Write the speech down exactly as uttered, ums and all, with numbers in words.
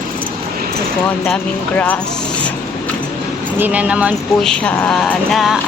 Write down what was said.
Ito po, ang daming grass. Hindi na naman po siya na.